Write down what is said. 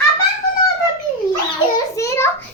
Ben bunu alabilir miyim? Hayır Zehra.